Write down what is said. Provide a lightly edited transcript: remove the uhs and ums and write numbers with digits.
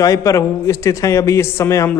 पर स्थित हैं अभी इस समय हम।